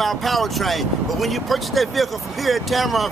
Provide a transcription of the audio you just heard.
Powertrain. But when you purchase that vehicle from here at Tameron